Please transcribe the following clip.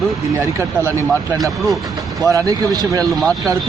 దీన్ని అరికట్టాలని మాట్లాడినప్పుడు వారు అనేక విషయాలు మాట్లాడుతూ.